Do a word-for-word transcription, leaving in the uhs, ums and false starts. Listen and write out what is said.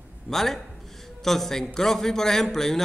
¿Vale? Entonces, en CrossFit, por ejemplo, hay una